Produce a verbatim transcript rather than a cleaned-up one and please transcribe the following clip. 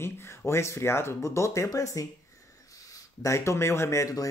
Ou resfriado, mudou o tempo, é assim. Daí tomei o remédio do